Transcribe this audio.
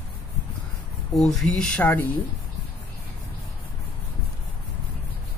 অভিসারী।